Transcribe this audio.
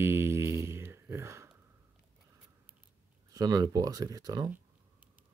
Y yo no le puedo hacer esto, ¿no?